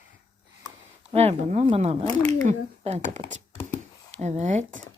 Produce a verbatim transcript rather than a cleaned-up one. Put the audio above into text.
Ver bana, bana ver. Hı, ben kapatayım. Evet.